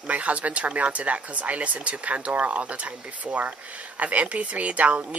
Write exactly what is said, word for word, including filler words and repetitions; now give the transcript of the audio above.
My husband turned me on to that because I listened to Pandora all the time before. I have M P three down.